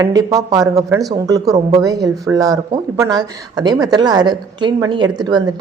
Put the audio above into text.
கண்டிப்பாக பாருங்கள் ஃப்ரெண்ட்ஸ், உங்களுக்கு ரொம்பவே ஹெல்ப்ஃபுல்லாக இருக்கும். இப்போ நான் அதே மெத்தடில் க்ளீன் பண்ணி எடுத்துகிட்டு வந்துட்டேன்.